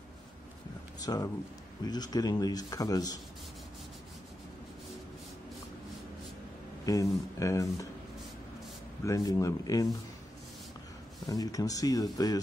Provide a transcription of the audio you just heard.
So we're just getting these colors in and blending them in, and you can see that